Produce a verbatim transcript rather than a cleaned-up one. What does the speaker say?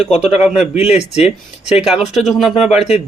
কত টাকা আপনার বিল এসছে, সেই কাগজটা যখন আপনার বাড়িতে।